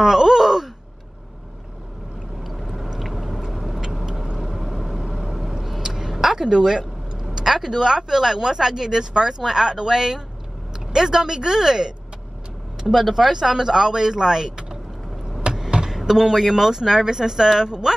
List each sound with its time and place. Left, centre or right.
0.0 s groan: centre
2.4 s vehicle: centre
4.7 s a sound: centre
10.9 s speech: centre
12.8 s speech: centre
15.5 s a sound: right
15.9 s speech: centre